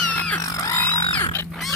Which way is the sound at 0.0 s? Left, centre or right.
Left.